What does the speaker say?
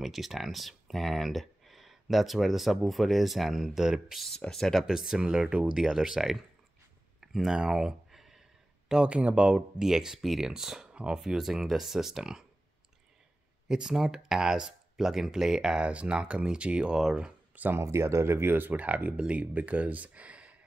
Stands, and that's where the subwoofer is, and the setup is similar to the other side. Now, talking about the experience of using this system, it's not as plug and play as Nakamichi or some of the other reviewers would have you believe, because